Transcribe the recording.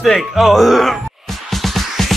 Stink. Oh.